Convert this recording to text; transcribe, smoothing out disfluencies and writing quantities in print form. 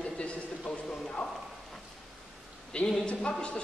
That this is the post going out. Then you need to publish the